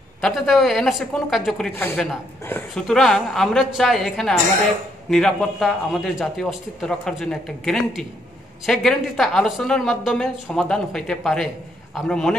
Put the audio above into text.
তাতে তো এনআরসি কোনো কার্যকরী থাকবে না। সুতরাং আমরা চাই এখানে আমাদের নিরাপত্তা, আমাদের জাতীয় অস্তিত্ব রক্ষার জন্য একটা গ্যারেন্টি, সেই গ্যারেন্টিটা আলোচনার মাধ্যমে সমাধান হইতে পারে আমরা মনে।